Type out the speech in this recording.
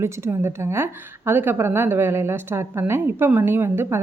குளிச்சுட்டு வந்துட்டேங்க. அதுக்கப்புறம் தான் இந்த வேலையெல்லாம் ஸ்டார்ட் பண்ணேன். இப்போ மணி வந்து